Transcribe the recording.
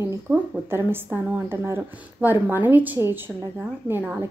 నీకు ఉత్తరం ఇస్తాను అంటున్నారు. వారు మనవి చేయుచుండగా నేను.